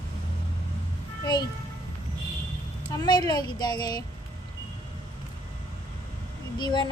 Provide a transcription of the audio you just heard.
ಏಯ್, ಅಮ್ಮ ಎಲ್ಲಿ ಹೋಗಿದ್ದಾರೆ? ದಿವನ.